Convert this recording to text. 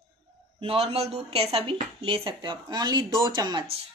Normal दूध कैसा भी ले सकते हो आप, ओनली 2 चम्मच।